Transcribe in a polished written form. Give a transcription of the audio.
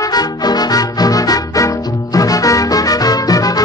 (no speech)